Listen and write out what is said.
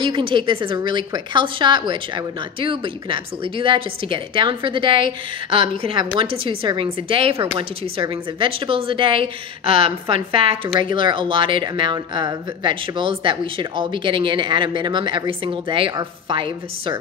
You can take this as a really quick health shot, which I would not do, but you can absolutely do that just to get it down for the day. You can have 1 to 2 servings a day for 1 to 2 servings of vegetables a day. Fun fact, regular allotted amount of vegetables that we should all be getting in at a minimum every single day are 5 servings.